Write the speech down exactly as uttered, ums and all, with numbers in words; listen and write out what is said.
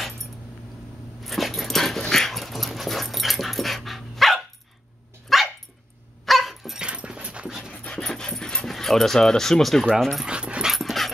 Oh, does uh, does Sumo still growl now?